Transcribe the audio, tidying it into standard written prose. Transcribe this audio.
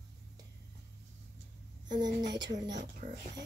And then they turned out perfect.